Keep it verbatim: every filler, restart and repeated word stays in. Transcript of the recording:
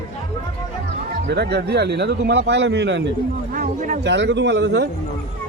बेटा, गर्दी आली ना तर तुम्हाला पाहायला मिळणार नाही. चालेल का तुम्हाला तसं?